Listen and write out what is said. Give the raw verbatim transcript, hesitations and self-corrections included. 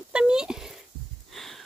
ตะมิ